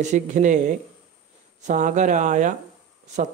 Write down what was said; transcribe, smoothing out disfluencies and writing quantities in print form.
ശിഘ്നേ സാഗരായ.